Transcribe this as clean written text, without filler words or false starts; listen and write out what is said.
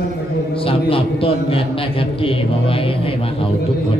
สำหรับต้นเงินนะครับที่มาไว้ให้มาเอาทุกคน